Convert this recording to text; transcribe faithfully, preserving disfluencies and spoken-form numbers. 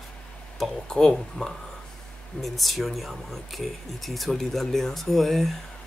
Poco, ma menzioniamo anche i titoli d'allenatore.